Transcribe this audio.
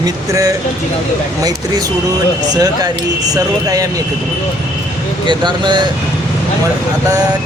मित्र, मैत्री सोडून सहकारी सर्व काही आम्ही एकत्र होतो. केदारनं आता.